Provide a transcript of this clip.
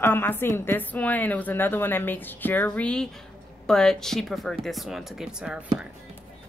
I seen this one, and it was another one that makes jewelry, but she preferred this one to give to her friend.